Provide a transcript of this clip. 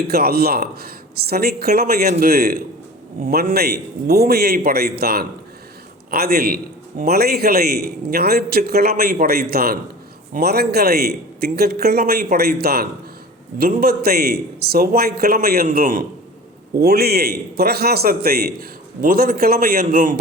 அல்லாஹ் சனிக்கிழமை என்று மண்ணை, பூமியை படைத்தான். அதில் மலைகளை ஞாயிற்றுக்கிழமை படைத்தான். மரங்களை திங்கட்கிழமை படைத்தான். துன்பத்தை செவ்வாய்க்கிழமை என்றும் ஒளியை, பிரகாசத்தை புதன்கிழமை என்றும்.